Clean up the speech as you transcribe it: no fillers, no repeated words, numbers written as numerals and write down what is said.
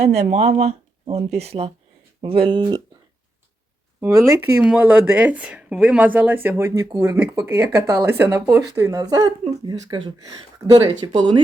Мене мама, он пішла. Великий молодець, вимазала сьогодні курник, поки я каталася на пошту і назад. Ну, я ж кажу. До речі, полуниця.